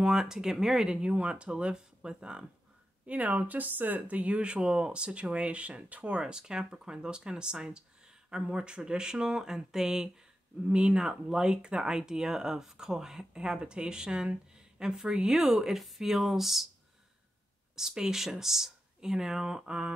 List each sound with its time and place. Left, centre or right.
0.0 s speech: centre
3.1 s speech: right; by 10.0 s centre
10.7 s speech: right
11.0 s speech: centre
17.7 s speech: centre